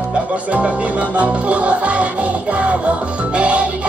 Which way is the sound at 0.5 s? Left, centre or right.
Right.